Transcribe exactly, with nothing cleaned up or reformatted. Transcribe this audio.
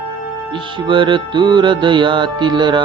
ईश्वर तू हृदयातील.